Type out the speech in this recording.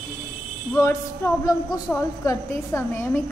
Words problem को solve करते समय हमें।